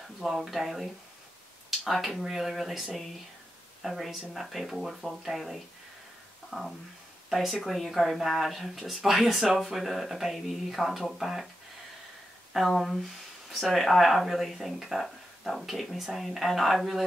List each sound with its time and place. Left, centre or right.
0.2 s speech: centre
1.9 s speech: centre
6.5 s speech: centre
7.2 s speech: centre
12.5 s speech: centre